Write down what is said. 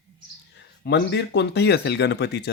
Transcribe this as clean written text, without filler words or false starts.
मंदिर कोणतंही असेल गणपतीचं.